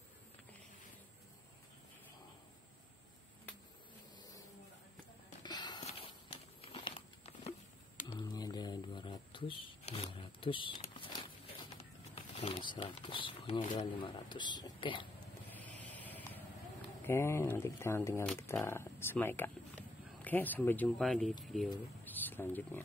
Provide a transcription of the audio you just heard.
Ini ada 200, 200, sama 100. Semuanya ada 500. Oke, nanti kita tinggal kita semaikan. Oke, sampai jumpa di video selanjutnya.